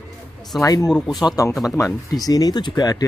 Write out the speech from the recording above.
Selain muruku sotong teman-teman, di sini itu juga ada